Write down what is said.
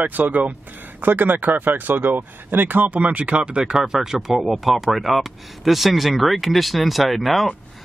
Logo. Click on that Carfax logo, and a complimentary copy of that Carfax report will pop right up. This thing's in great condition inside and out.